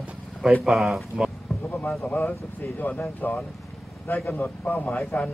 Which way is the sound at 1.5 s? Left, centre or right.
Left.